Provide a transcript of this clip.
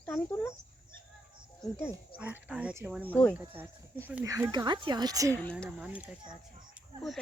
আমি তুললাম এইটাই। আর একটা আছে। আর একটা মানে কই? মামির কাছে আছে। ওখানে গাছে আছে। না না, মামির কাছে আছে।